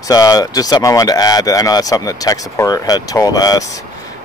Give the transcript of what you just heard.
So just something I wanted to add, that I know that's something that tech support had told us.